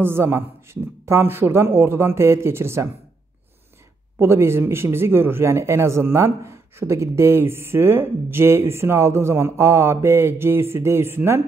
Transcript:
Zaman şimdi tam şuradan ortadan teğet geçirsem. Bu da bizim işimizi görür. Yani en azından şuradaki D üssü C üssünü aldığım zaman A, B, C üssü D üssünden.